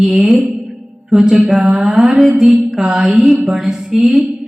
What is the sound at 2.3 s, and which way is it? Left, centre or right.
Mantra, right.